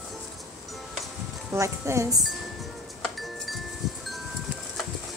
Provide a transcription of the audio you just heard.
Like this.